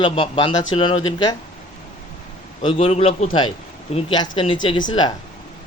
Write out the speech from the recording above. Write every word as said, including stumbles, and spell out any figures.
বান্ধা ছিল না ওই দিনকে? ওই গরুগুলো কোথায়? তুমি কি আজকে নিচে গেছিলা?